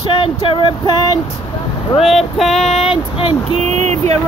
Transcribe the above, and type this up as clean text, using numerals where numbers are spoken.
To repent, repent and give your